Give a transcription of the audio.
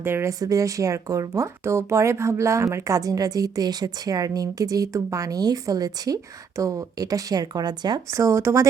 রেসিপিটা শেয়ার করব। তো পরে ভাবলাম আমার কাজিনরা যেহেতু এসেছে আর নিমকি যেহেতু বানিয়েই ফেলেছি, তো এটা শেয়ার করা যাক। সো তোমাদের।